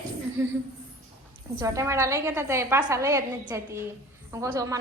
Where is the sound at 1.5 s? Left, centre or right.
Centre.